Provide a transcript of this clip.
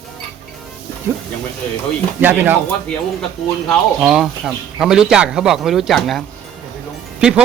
ยังไม่เอ่ยเขาอีก ญาติพี่น้อง บอกว่าเสียวงตระกูลเขา อ๋อครับเขาไม่รู้จักเขาบอกเขาไม่รู้จักนะ พี่พ